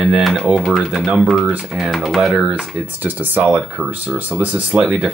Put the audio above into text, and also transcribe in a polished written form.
And then over the numbers and the letters, it's just a solid cursor. So this is slightly different.